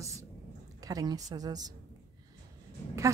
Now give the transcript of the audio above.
Cutting scissors.